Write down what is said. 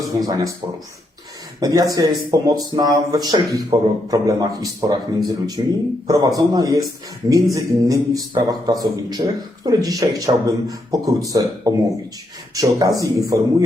Rozwiązania sporów. Mediacja jest pomocna we wszelkich problemach i sporach między ludźmi. Prowadzona jest między innymi w sprawach pracowniczych, które dzisiaj chciałbym pokrótce omówić. Przy okazji informuję,